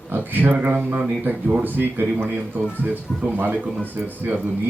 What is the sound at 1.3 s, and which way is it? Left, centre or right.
A man's voice, right.